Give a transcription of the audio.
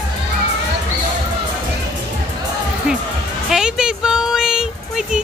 Hey, big boy, what you